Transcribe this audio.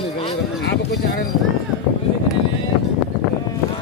ఆ పక్క వచ్చి.